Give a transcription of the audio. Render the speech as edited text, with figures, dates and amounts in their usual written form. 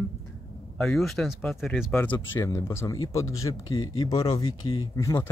A już ten spacer jest bardzo przyjemny, bo są i podgrzybki, i borowiki, mimo